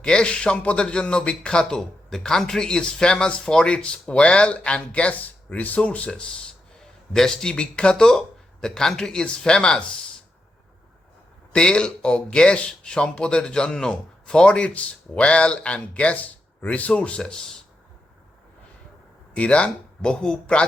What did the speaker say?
Gas সম্পদের জন্য বিখ্যাত। The country is famous for its oil and gas resources. দেশটি বিখ্যাত, the country is famous, তেল ও গ্যাস সম্পদের জন্য, for its oil and gas resources. Iran বহু।